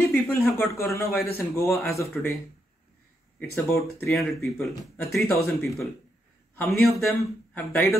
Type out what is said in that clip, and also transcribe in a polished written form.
Many people have got coronavirus in Goa as of today? It's about 300 people, 3,000 people. How many of them have died of